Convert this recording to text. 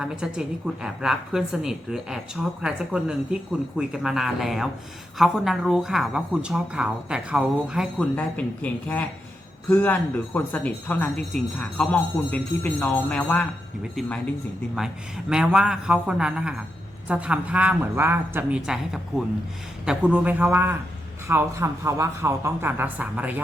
ไม่ชัดเจนที่คุณแอบรักเพื่อนสนิท หรือแอบชอบใครสักคนหนึ่งที่คุณคุยกันมานานแล้ว เขาคนนั้นรู้ค่ะว่าคุณชอบเขา แต่เขาให้คุณได้เป็นเพียงแค่เพื่อนหรือคนสนิทเท่านั้นจริง ๆ ค่ะ เขามองคุณเป็นพี่เป็นน้องแม้ว่าอยู่ไอติมไหมได้ยินเสียงไอติมไหมแม้ว่าเขาคนนั้นนะคะจะทำท่าเหมือนว่าจะมีใจให้กับคุณ แต่คุณรู้ไหมคะว่า เขาทำเพราะว่าเขาต้องการรักษามารยาท